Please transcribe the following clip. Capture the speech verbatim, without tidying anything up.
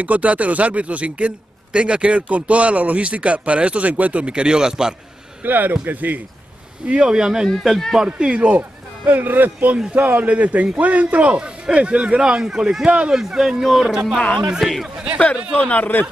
Contrate los árbitros, sin quien tenga que ver con toda la logística para estos encuentros, mi querido Gaspar. Claro que sí. Y obviamente el partido, el responsable de este encuentro es el gran colegiado, el señor Mandi. Persona responsable.